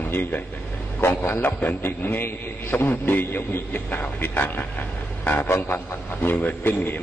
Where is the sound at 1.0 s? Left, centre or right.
Left.